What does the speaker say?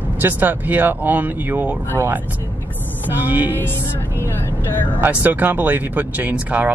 Just up here on your right. Yes. I still can't believe he put Jean's car up.